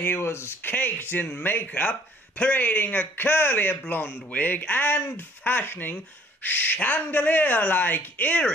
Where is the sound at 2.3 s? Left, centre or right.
Left.